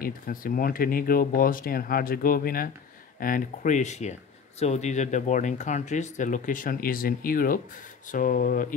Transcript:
You can see Montenegro, Bosnia and Herzegovina, and Croatia. So these are the bordering countries. The location is in Europe. So.